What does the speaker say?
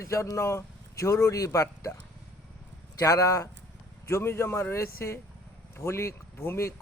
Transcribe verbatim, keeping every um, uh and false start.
জন্য জরুরি বার্তা, যারা জমি জমা রয়েছে ভূমি ভূমি।